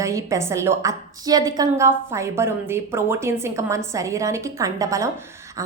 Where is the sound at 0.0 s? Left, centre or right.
Centre.